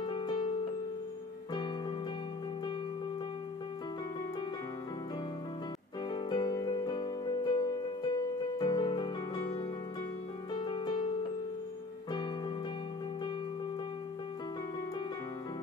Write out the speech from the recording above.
(no speech)